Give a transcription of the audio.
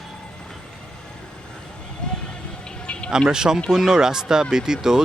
আমরা সম্পূর্ণ রাস্তা ব্যতীত